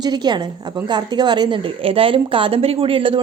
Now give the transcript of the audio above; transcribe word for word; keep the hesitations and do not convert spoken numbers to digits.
ിരിക്കുകയാണ്. അപ്പം കാർത്തിക പറയുന്നുണ്ട്, ഏതായാലും കാദംബരി കൂടി ഉള്ളത്.